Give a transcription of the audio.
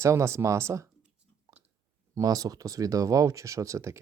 Це у нас маса. Масу хтось віддавав, чи що це таке?